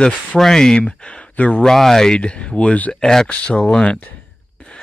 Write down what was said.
The frame, the ride was excellent.